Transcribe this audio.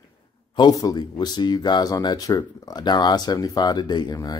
Hopefully, we'll see you guys on that trip down I-75 to Dayton, man.